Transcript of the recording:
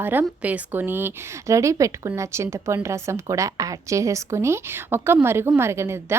కారం వేసుకుని రెడీ పెట్టుకున్న చింతపండు రసం కూడా యాడ్ చేసేసుకుని ఒక మరుగు మరగనిద్దాం.